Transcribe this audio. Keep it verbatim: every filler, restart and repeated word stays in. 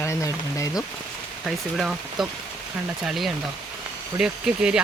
കളയുന്നതായിട്ടുണ്ടായിരുന്നു. പൈസ ഇവിടെ മൊത്തം കണ്ട ചളിയുണ്ടോ, ഇവിടെയൊക്കെ കയറി.